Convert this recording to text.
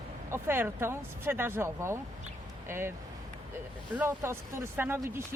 Ofertą sprzedażową Lotos, który stanowi dziś